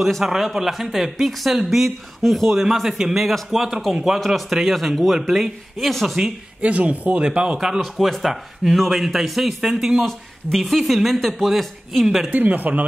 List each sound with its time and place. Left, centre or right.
0.2 s speech: centre
2.6 s speech: centre
6.0 s speech: centre
6.6 s speech: right
7.5 s speech: centre
7.8 s speech: centre
12.4 s speech: right